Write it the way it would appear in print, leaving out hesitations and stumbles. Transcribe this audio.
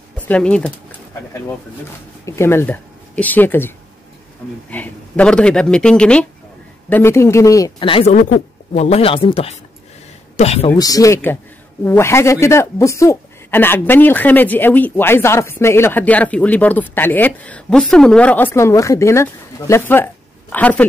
تسلم إيدك. حاجة حلوة في اللبس. الجمال ده، إيه الشياكه دي؟ عامل 200 جنيه. ده برضه هيبقى ب 200 جنيه. ده 200 جنيه. أنا عايزه أقول لكم والله العظيم تحفة تحفة وشياكه وحاجه كده. بصوا أنا عجباني الخامة دي قوي، وعايزه اعرف اسمها إيه، لو حد يعرف يقول لي برضه في التعليقات. بصوا من ورا أصلا واخد هنا لفه حرف.